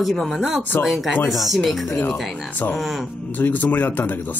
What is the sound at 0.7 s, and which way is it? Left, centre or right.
Speech, left.